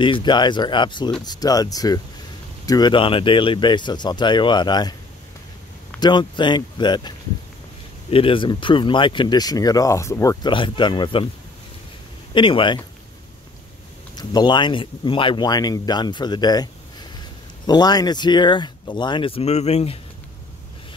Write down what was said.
These guys are absolute studs who do it on a daily basis. I'll tell you what, I don't think that it has improved my conditioning at all, the work that I've done with them. Anyway, the line, my whining done for the day. The line is here. The line is moving.